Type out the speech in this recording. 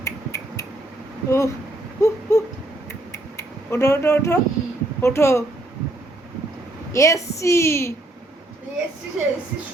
ও ওঠো ওঠো ওঠো ওঠো। এসছি। এসছি এসছি।